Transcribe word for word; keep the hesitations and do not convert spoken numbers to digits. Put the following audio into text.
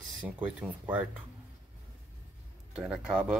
cinco, oito e um quarto. Então ele acaba.